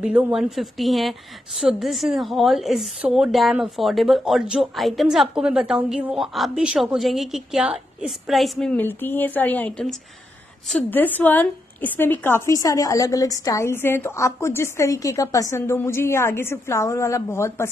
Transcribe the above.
Below 150 हैं। So this haul is so damn affordable. और जो आइटम्स आपको मैं बताऊंगी वो आप भी शॉक हो जाएंगे कि क्या इस प्राइस में मिलती हैं सारी items. So this one, इसमें भी काफी सारे अलग अलग स्टाइल्स हैं, तो आपको जिस तरीके का पसंद हो। मुझे ये आगे से फ्लावर वाला बहुत पसंद।